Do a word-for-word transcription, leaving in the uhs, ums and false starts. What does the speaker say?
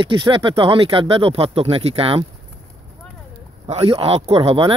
Egy kis repet a hamikát bedobhattok nekik ám. Akkor, ha van.